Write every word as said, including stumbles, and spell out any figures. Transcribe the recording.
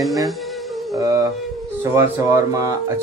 સવાર સવારમાં.